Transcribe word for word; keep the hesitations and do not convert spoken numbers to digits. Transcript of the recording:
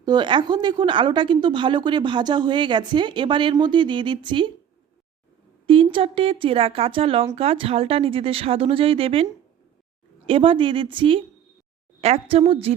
তো এখন দেখুন আলুটা কিন্তু ভালো করে ভাজা হয়ে গেছে। এবার এর মধ্যে দিয়ে দিচ্ছি তিন চারটে চেরা কাঁচা লঙ্কা, ঝালটা নিজেদের স্বাদ অনুযায়ী দেবেন। এবার দিয়ে দিচ্ছি এক চামচ জিরে।